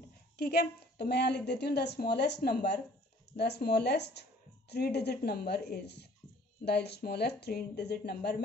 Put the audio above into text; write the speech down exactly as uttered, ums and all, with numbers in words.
ठीक है, तो मैं यहाँ लिख देती हूँ the smallest number, the smallest three digit number is, the smallest three digit number.